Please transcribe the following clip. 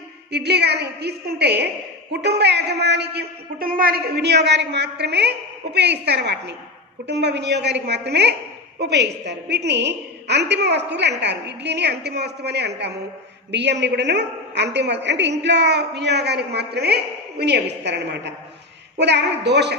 ఇడ్లీ కానీ తీసుకుంటే కుటుంబ యజమానికి, కుటుంబానికి వినియోగానికి మాత్రమే ఉపయోగిస్తారు. వాటిని కుటుంబ వినియోగానికి మాత్రమే ఉపయోగిస్తారు. వీటిని అంతిమ వస్తువులు అంటారు. ఇడ్లీని అంతిమ వస్తువు అని అంటాము. బియ్యంని కూడాను అంతిమ అంటే ఇంట్లో వినియోగానికి మాత్రమే వినియోగిస్తారనమాట. ఉదాహరణ దోశ.